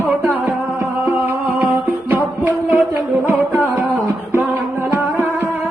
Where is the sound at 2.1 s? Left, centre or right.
Right.